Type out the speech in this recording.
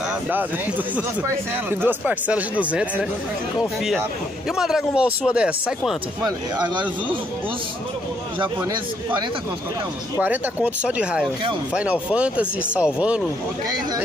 Dá, Em duas parcelas. Em duas parcelas de 200, né? Confia. E uma Dragon Ball sua dessa, sai quanto? Mano, agora os japoneses, 40 contos qualquer um. 40 contos só de raio. Qualquer um. Final Fantasy, salvando. Qualquer, né?